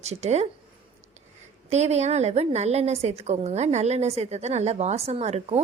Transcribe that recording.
வச்சுட்டு தேவையான அளவு நல்லெண்ணெய் சேர்த்துக்கோங்க. நல்லெண்ணெய் சேர்த்தது நல்லா வாசமாக இருக்கும்.